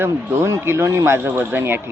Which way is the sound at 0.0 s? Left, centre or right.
Right.